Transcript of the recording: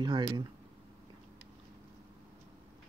Hiding.